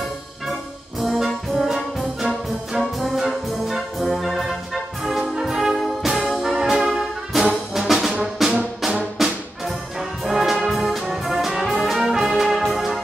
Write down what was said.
(no speech)